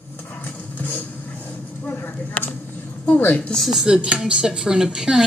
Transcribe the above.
We're on the record, Your Honor. All right, this is the time set for an appearance.